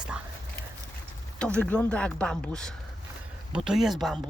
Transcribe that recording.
To wygląda jak bambus, bo to jest bambus.